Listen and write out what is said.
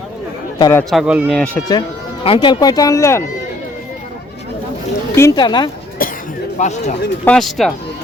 তারা ছাগল নিয়ে এসেছে। আঙ্কেল, কয়টা আনলেন? তিনটা না পাঁচটা? পাঁচটা।